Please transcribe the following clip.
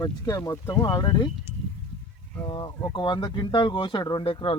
పచ్చికాయ మొత్తం ఆల్రెడీ ఒక 100 క్వింటాలు కోసాడు 2 ఎకరాలు.